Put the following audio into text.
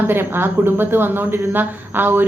ആ കുടുംബത്ത് വന്നുകൊണ്ടിരുന്ന ആ ഒരു